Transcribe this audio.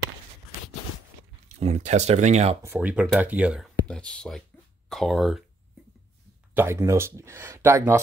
You want to test everything out before you put it back together. That's like car diagnostic.